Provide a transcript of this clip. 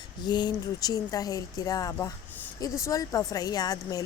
ಏನು ರುಚಿ ಅಂತ ಹೇಳ್ತೀರಾ ಅಬ್ಬಾ. ಇದು ಸ್ವಲ್ಪ ಫ್ರೈ ಆದಮೇಲೆ.